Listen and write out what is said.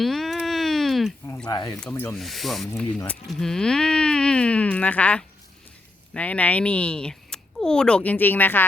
ม ถ่ายให้เห็นต้นมะยมเนี่ยตัวมันยังยืนอยู่ไหม นะคะ ไหนไหนนี่ อู้ดกจริง ๆนะคะ